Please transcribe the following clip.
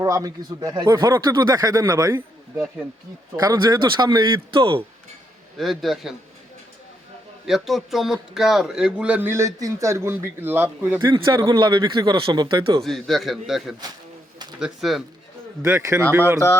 আমি কিছু দেখাই। ওই ফরকটা একটু দেখাই দেন না ভাই। দেখেন কি কারণ যেহেতু সামনে ঈদ তো। এই দেখেন এত চমৎকার, এগুলো নিলেই 3-4 গুণ লাভ করে 3-4 গুণ লাভে বিক্রি করা সম্ভব, তাই তো? জি দেখেন দেখেন, দেখছেন? দেখেন। জামাটা।